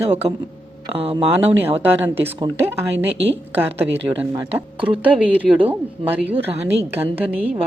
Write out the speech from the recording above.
ఒక మానవుని అవతారం తీసుకుంటే ఆయనే ఈ కార్తవీర్యుడు అనమాట. కృతవీర్యుడు మరియు రాణి గంధని